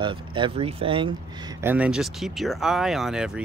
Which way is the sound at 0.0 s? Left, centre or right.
Right.